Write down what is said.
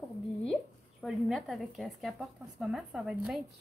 Pour Billy, je vais lui mettre avec ce qu'elle porte en ce moment. Ça va être bien.